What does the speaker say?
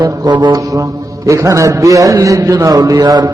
কবর, এখানে 42 জন আউলিয়ার।